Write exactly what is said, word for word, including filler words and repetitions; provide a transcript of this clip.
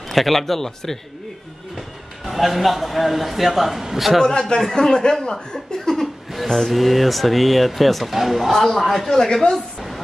حياك الله عبد الله، استريح. لازم ناخذ الاحتياطات. أقول اذن، يلا يلا. هذه صينية فيصل. الله الله عاشولك بس.